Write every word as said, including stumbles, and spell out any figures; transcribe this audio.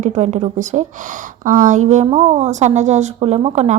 Twenty రూపీస్వి. ఇవేమో సన్నజాజి పూలేమో కొన్ని.